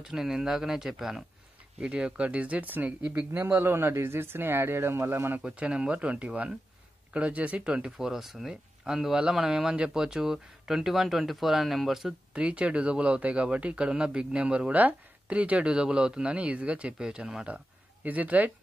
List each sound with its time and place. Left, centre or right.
0.0 s speech: centre; by 3.2 s right
3.5 s speech: right
5.4 s speech: centre
8.1 s speech: centre
12.4 s speech: right
18.0 s speech: right